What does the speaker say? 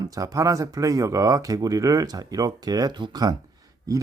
자, 파란색 플레이어가 개구리를 자, 이렇게 두 칸.